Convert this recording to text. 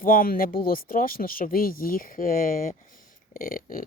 Вам не було страшно, що ви їх.